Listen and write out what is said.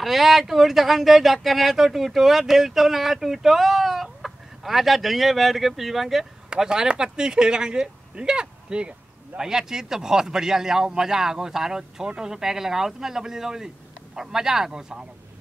अरे टूट जान दे, ढक्कन है तो टूटो है, दिल तो ना टूटो। आजा जइए बैठ के पीवांगे और सारे पत्ती खेलांगे, ठीक है? ठीक है। भैया चीज तो बहुत बढ़िया ले आओ, मजा आ गो सारो। छोटो सो पैग लगाओ उसमें लवली लवली और मजा आ गो सारो।